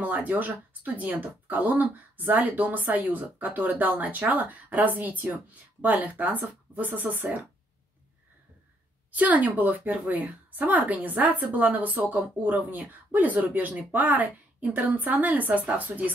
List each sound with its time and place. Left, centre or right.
0.0 s speech: right
9.1 s speech: right